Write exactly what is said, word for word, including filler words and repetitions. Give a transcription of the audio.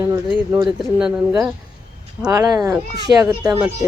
ನೋಡ್ರಿ, ಇದು ನೋಡಿದ್ರೆ ನನ್ಗೆ ಭಾಳ ಖುಷಿ ಆಗುತ್ತೆ ಮತ್ತು.